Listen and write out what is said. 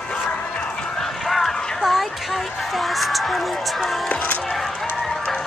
Bye, KiteFest 2012.